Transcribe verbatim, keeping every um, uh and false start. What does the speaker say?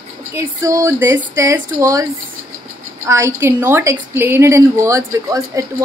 Okay, so this test was, I cannot explain it in words because it